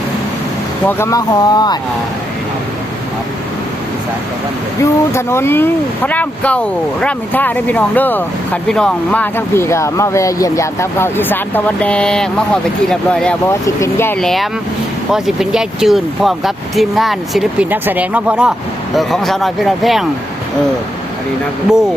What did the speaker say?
หัวก็มาฮอด อีสานตะวันแดง อยู่ถนนพระรามเก้ารามอินทราเด้อพี่น้องเด้อ คันพี่น้องมาทางพี้ก็มาแวะเยี่ยมยามถามข่าวอีสานตะวันแดง มาฮอดเป็นที่เรียบร้อยแล้ว บ่ว่าสิเป็นยายแหลม บ่ว่าสิเป็นยายจืน พร้อมกับทีมงานศิลปินนักแสดงเนาะพ่อเนาะ ของสาวน้อยเพชรบ้านแพง อันนี้นัก โบ